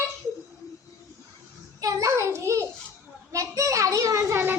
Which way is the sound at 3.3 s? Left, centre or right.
Right.